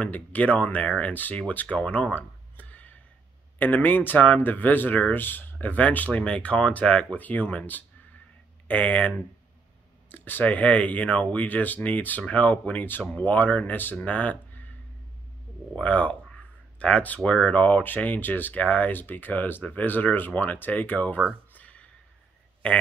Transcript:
To get on there and see what's going on. In the meantime, the visitors eventually make contact with humans and say, hey, you know, we just need some help. We need some water and this and that. Well, that's where it all changes, guys, because the visitors want to take over.